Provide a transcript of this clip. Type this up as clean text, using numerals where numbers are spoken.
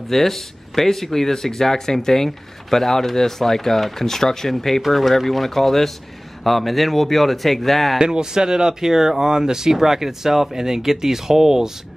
This, basically this exact same thing, but out of this like construction paper, whatever you want to call this. And then we'll be able to take that. Then we'll set it up here on the seat bracket itself and then get these holes.